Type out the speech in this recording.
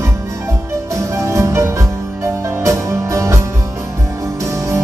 (no speech)